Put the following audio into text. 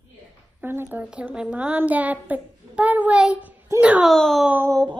I'm not gonna tell my mom that, but by the way, no!